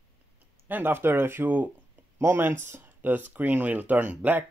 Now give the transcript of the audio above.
And after a few moments, the screen will turn black.